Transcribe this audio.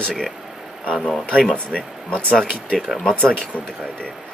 したっけ、松明ね。松明ってか、松明くんって書いて。